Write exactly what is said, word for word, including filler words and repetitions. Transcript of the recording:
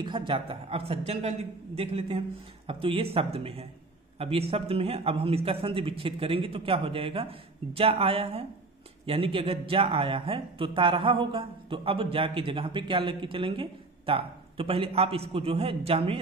लिखा जाता है। अब सज्जन का देख लेते हैं। अब तो ये शब्द में है, अब ये शब्द में है, अब हम इसका संधि विच्छेद करेंगे तो क्या हो जाएगा, जा आया है, यानी कि अगर जा आया है तो ता रहा होगा, तो अब जा की जगह पे क्या लेके चलेंगे, ता। तो पहले आप इसको जो है जा में।